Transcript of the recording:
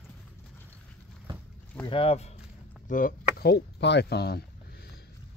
We have the Colt Python.